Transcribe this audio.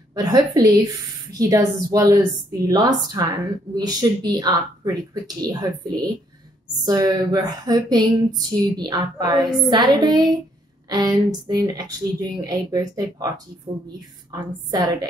But hopefully, if he does as well as the last time, we should be out pretty quickly, hopefully. So we're hoping to be out by Saturday and then actually doing a birthday party for Reef on Saturday.